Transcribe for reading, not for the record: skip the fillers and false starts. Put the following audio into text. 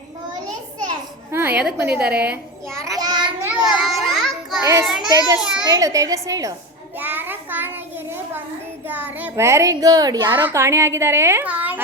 ಹಾಂ, ಯಾವ್ದಕ್ಕೆ ಬಂದಿದ್ದಾರೆ? ಎಸ್, ತೇಜಸ್ ಹೇಳು, ತೇಜಸ್ ಹೇಳು. ಯಾರ ಕಾಣಗಿರಿ ಬಂದಿದ್ದಾರೆ. Very good. ಯಾರೋ ಕಾಣೆ ಆಗಿದ್ದಾರೆ.